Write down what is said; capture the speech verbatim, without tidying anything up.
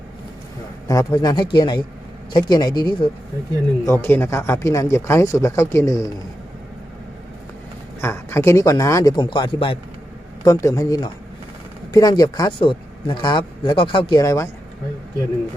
ครับ นะครับเพราะฉะนั้นให้เกียร์ไหน ใช้เกียร์ไหนดีที่สุด ใช้เกียร์หนึ่ง โอเคนะครับอ่ะพี่นันเหยียบคลัตช์ให้สุดแล้วเข้าเกียร์หนึ่งอ่ะค้างแค่นี้ก่อนนะ เดี๋ยวผมขออธิบายเพิ่มเติมให้นิดหน่อย พี่นันเหยียบคลัตช์สุดนะครับ แล้วก็เข้าเกียร์อะไรไว้ ใช้เกียร์หนึ่ง